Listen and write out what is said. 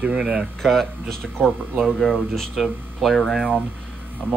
Doing a cut, just a corporate logo, just to play around. I'm